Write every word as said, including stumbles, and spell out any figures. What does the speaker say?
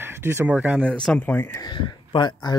Do some work on it at some point, but I